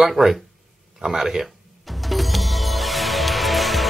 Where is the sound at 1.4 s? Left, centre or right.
Centre.